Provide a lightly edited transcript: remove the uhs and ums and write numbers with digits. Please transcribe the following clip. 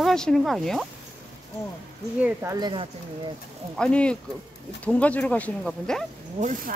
가시는 거 아니에요? 그게 달래놨더니 왜. 아니, 돈 가지러 가시는가 본데? 뭘 사?